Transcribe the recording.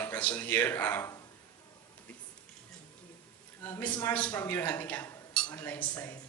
Question here. Miss Mars from Your Happy Camper, online side.